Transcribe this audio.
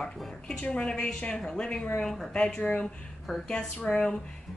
With her kitchen renovation, her living room, her bedroom, her guest room.